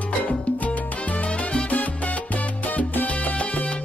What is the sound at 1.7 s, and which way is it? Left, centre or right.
Salsa music, left.